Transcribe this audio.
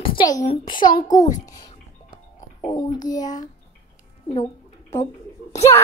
Same Sean Goose. Oh yeah. No. No.